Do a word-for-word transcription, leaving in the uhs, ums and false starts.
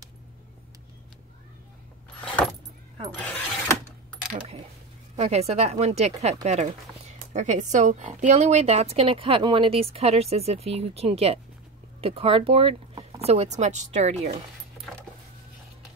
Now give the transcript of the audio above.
Oh, okay. Okay, so that one did cut better. Okay, so the only way that's gonna cut in one of these cutters is if you can get the cardboard, so it's much sturdier.